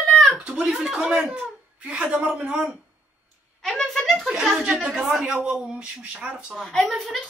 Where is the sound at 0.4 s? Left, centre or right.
Centre.